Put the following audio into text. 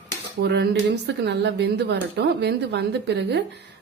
ஒரு 2 நிமிஷத்துக்கு நல்லா வெந்து வரட்டும். வெந்து வந்த பிறகு